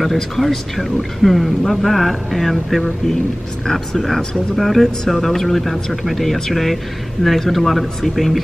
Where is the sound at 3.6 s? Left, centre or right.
Centre.